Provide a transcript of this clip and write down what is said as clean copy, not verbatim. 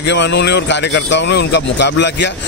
आगेवानों ने और कार्यकर्ताओं ने उनका मुकाबला किया।